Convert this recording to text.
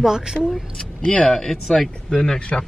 Walk somewhere? Yeah, it's like the next shop.